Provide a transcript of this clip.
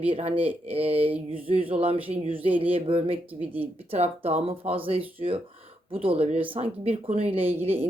Bir hani %100 olan bir şeyin %50'ye bölmek gibi değil. Bir taraf daha mı fazla istiyor? Bu da olabilir. Sanki bir konuyla ilgili.